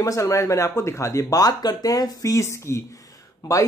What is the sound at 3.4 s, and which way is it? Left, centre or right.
Speech, left.